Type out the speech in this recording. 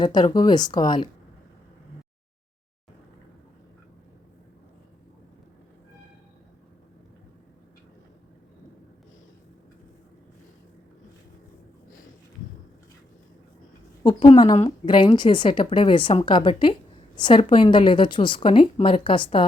తరుగు వేసుకోవాలి. ఉప్పు మనం గ్రైండ్ చేసేటప్పుడే వేసాం కాబట్టి సరిపోయిందో లేదో చూసుకొని మరి కాస్త.